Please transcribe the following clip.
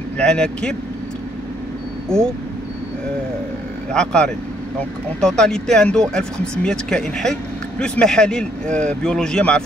العناكب و العقارب. Donc en totalité عنده 1500 كائن حي plus محاليل بيولوجية ما.